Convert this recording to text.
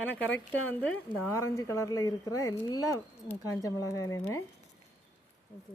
ஆனால் கரெக்டாக வந்து இந்த ஆரஞ்சு கலரில் இருக்கிற எல்லா காஞ்ச மிளகாயிலையுமே.